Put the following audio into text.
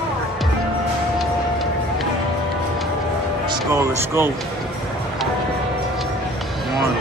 Let's go, let's go. One.